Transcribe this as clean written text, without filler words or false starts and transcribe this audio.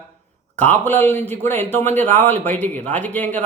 కాపుల నుంచి కూడా ఎంతోమంది రావాలి బయటికి రాజకీయంగా.